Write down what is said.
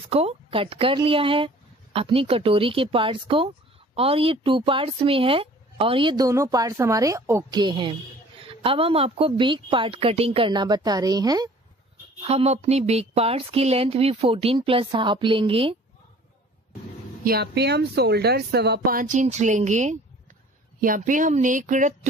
इसको कट कर लिया है अपनी कटोरी के पार्ट्स को, और ये 2 पार्ट्स में है और ये दोनों पार्ट्स हमारे ओके हैं। अब हम आपको big part cutting करना बता रहे हैं। हम अपनी बिग पार्ट्स की लेंथ भी 14 प्लस हाफ लेंगे। यहाँ पे हम शोल्डर 5.25 इंच लेंगे। यहाँ पे हमने एक विड्थ।